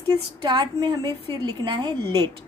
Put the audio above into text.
इसके स्टार्ट में हमें फिर लिखना है लेट।